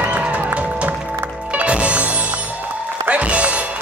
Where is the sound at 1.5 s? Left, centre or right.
Right.